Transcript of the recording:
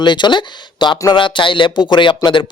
চলে। তো আপনারা চাইলে পুকুরে আপনাদের।